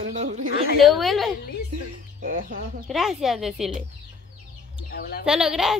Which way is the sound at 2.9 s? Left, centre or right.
Centre.